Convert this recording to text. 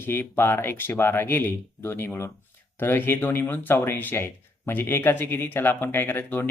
हे 12, 112 गेले दोन्ही मिळून, तर हे दोन्ही मिळून 84 आहेत. म्हणजे एकाचे किती, त्याला आपण काय करायचं, दोन.